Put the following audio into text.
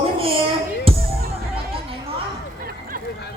แม่แม่ ไปจังไหนเนาะ